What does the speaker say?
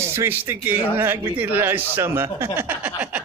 Twist again like we did last summer.